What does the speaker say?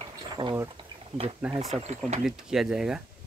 और जितना है सबको कंप्लीट किया जाएगा।